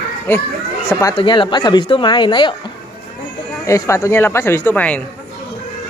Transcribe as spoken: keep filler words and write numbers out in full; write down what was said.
Eh, sepatunya lepas habis itu main, ayo. Eh, sepatunya lepas habis itu main.